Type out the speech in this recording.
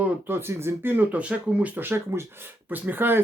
То Сі Цзіньпіну, то ще комусь, то ще комусь посміхається.